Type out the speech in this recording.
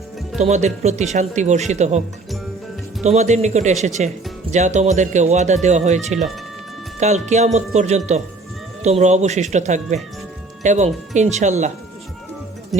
তোমাদের প্রতি শান্তি বর্ষিত হোক। তোমাদের নিকট এসেছে যা তোমাদেরকে ওয়াদা দেওয়া হয়েছিল। কাল কিয়ামত পর্যন্ত তোমরা অবশিষ্ট থাকবে এবং ইনশাল্লাহ।